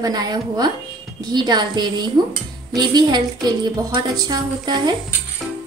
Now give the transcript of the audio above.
बनाया हुआ घी डाल दे रही हूँ। ये भी हेल्थ के लिए बहुत अच्छा होता है।